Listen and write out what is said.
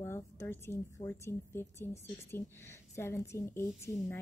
12, 13, 14, 15, 16, 17, 18,